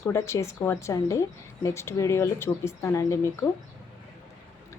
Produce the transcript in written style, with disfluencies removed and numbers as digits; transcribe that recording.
కూడా చేసుకోవచ్చండి. నెక్స్ట్ వీడియోలో చూపిస్తానండి మీకు.